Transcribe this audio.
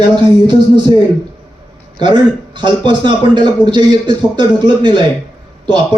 त्याला काही येतच नसेल, कारण खालपासनं आपण त्याला पुढच्या इयत्तेत फक्त ढकलत नेलाय. तो आपण.